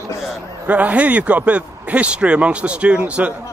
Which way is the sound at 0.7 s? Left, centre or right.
Centre.